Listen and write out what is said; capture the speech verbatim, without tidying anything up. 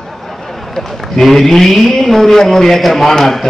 பெரிய நூறு இருநூறு ஏக்கர் மாநாட்டு.